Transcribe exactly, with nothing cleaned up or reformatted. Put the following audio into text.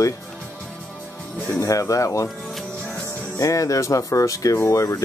Didn't have that one. And there's my first giveaway.